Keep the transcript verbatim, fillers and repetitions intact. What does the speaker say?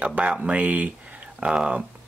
About me, uh,